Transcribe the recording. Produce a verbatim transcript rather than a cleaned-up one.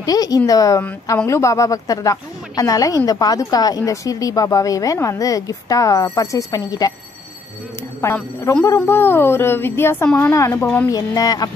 இந்த அவங்களும் பாபா பக்தர் தான். அதனால இந்த பாதுகா, இந்த ஷீர்டி பாபாவையே நான் வந்து கிஃப்டாக பர்ச்சேஸ் பண்ணிக்கிட்டேன். ரொம்ப ரொம்ப ஒரு வித்தியாசமான அனுபவம் என்ன.